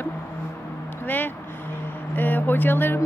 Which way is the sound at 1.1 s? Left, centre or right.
Left.